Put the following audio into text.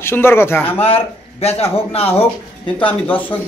সুন্দর কথা। আমার বেচা হোক না হোক, কিন্তু আমি দর্শক।